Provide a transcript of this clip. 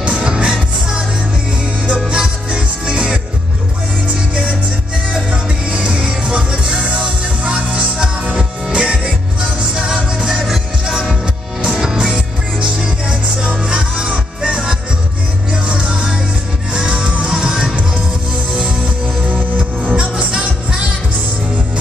And suddenly the path is clear, the way to get to there from here. From the turtle to rock to stump, getting closer with every jump. We reach the end somehow, then I look in your eyes and now I'm home. Help us out, Pax!